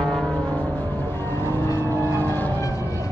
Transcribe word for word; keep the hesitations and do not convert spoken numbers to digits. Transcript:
(no speech)